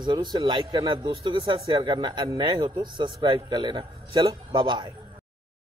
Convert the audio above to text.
जरूर से लाइक करना, दोस्तों के साथ शेयर करना और नए हो तो सब्सक्राइब कर लेना। चलो बाय बाय।